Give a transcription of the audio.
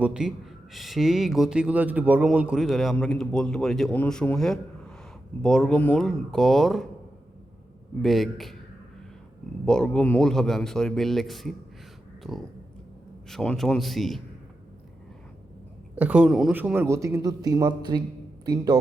গতি, সেই গতিগুলো যদি বর্গমূল করি তাহলে আমরা কিন্তু বলতে পারি যে অণুসমূহের বর্গমূল গড় বেগ, বর্গমূল হবে, আমি সরি বেল লিখছি, তো সমান সমান সি। এখন অণুসমূহের গতি কিন্তু ত্রিমাত্রিক, তিনটা।